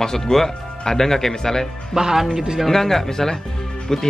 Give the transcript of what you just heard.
Maksud gue ada nggak kayak misalnya bahan gitu segala macam? Enggak, misalnya putih.